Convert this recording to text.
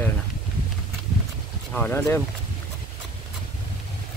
Hồi nó đêm.